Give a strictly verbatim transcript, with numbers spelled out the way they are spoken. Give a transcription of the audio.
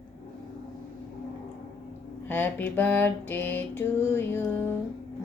Happy birthday to you.